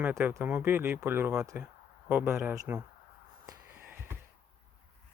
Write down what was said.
Мити автомобіль і полірувати обережно.